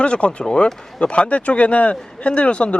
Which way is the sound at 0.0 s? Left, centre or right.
Left.